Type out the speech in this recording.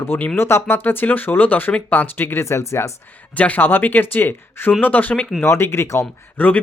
সর্বনিম্ন তাপমাত্রা ছিল 16.5 ডিগ্রি সেলসিয়াস, যা স্বাভাবিকের চেয়ে 0.9 ডিগ্রি কম।